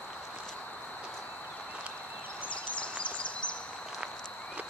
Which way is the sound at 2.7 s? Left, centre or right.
Left.